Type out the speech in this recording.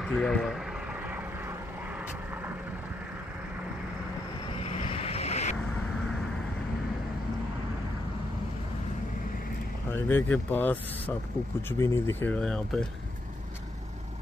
लिया हुआ है। हाईवे के पास आपको कुछ भी नहीं दिखेगा यहाँ पे।